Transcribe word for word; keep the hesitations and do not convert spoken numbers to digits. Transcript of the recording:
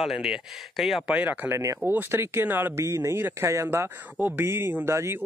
لیندے آ، کئی آپاں ایہہ رکھ لیندے آ۔ اس طریقے نال بی نہیں رکھیا جاندا، اوہ بی نہیں ہوندا جی۔